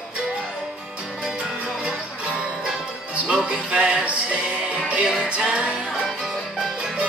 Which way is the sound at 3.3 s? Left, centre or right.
Centre.